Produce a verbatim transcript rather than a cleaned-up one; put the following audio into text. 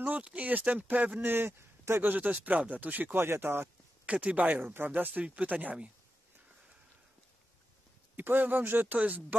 Absolutnie jestem pewny tego, że to jest prawda. Tu się kłania ta Katie Byron, prawda, z tymi pytaniami. I powiem wam, że to jest